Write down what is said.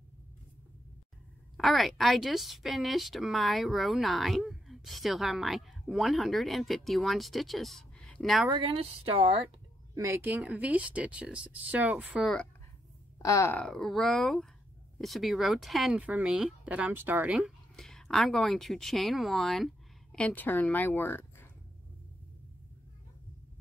All right, I just finished my row 9. Still have my 151 stitches. Now we're going to start making V-stitches. So for row, this will be row 10 for me that I'm starting. I'm going to chain 1 and turn my work.